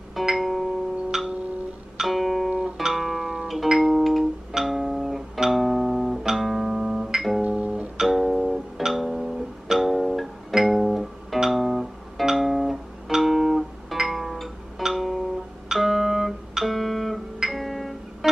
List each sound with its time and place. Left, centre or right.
0.2 s music: centre
1.1 s music: centre
2.5 s music: centre
2.9 s music: centre
7.4 s music: right
8.0 s music: centre
11.3 s guitar: centre
13.1 s music: centre
15.7 s guitar: centre
17.4 s music: centre